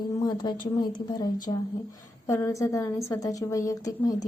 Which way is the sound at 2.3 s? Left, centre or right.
Centre.